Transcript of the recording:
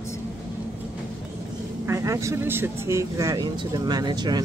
I actually should take that into the manager and